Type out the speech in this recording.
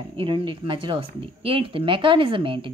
ఈ రెండింటి మధ్యలో వస్తుంది. ఏంటిది మెకానిజం ఏంటి?